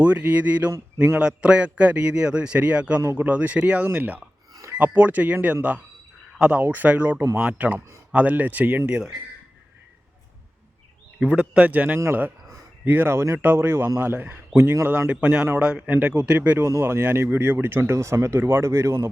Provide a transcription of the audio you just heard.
ഒരു രീതിയിലും നിങ്ങൾ എത്രയൊക്കെ രീതി അത് ശരിയാക്കാൻ നോക്കുള്ളൂ, അത് ശരിയാകുന്നില്ല. അപ്പോൾ ചെയ്യേണ്ടത് എന്താ? അത് ഔട്ട് സൈഡിലോട്ട് മാറ്റണം. അതല്ലേ ചെയ്യേണ്ടത്? ഇവിടുത്തെ ജനങ്ങൾ ഈ റവന്യൂ ടവറിൽ വന്നാൽ കുഞ്ഞുങ്ങൾ ഏതാണ്ട് ഇപ്പം ഞാനവിടെ എന്റെയൊക്കെ ഒത്തിരി പേര് വന്ന് പറഞ്ഞു. ഞാൻ ഈ വീഡിയോ പിടിച്ചുകൊണ്ടിരുന്ന സമയത്ത് ഒരുപാട് പേര് വന്ന്.